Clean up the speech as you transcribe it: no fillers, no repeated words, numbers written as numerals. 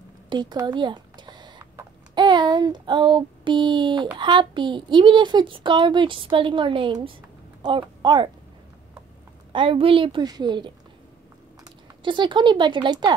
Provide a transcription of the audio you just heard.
Because, yeah. And I'll be happy, even if it's garbage spelling our names or art. I really appreciate it. Just like Honeybadger, like that.